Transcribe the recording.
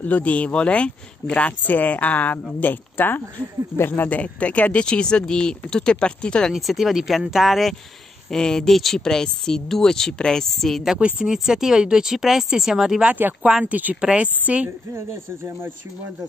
Lodevole, grazie a Detta, Bernadette, che ha deciso di, tutto è partito dall'iniziativa di piantare dei cipressi, due cipressi. Da questa iniziativa di due cipressi siamo arrivati a quanti cipressi? Fino adesso siamo a 56.